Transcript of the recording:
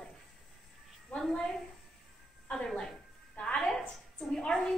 One leg, other leg. Got it? So we are